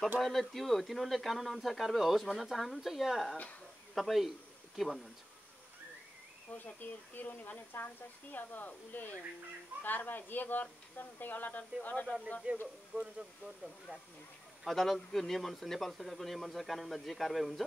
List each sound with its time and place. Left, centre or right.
0.2 s speech: centre
6.5 s speech: left
12.5 s speech: right
12.9 s speech: left
14.6 s speech: centre